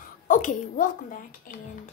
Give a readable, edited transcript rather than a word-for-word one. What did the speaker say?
Okay, welcome back, and